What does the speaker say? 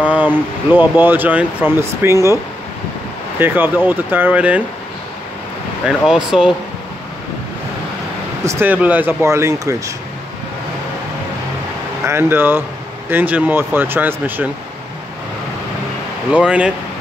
Lower ball joint from the spindle, take off the outer tie rod end, and also the stabilizer bar linkage and the engine mount for the transmission. Lowering it.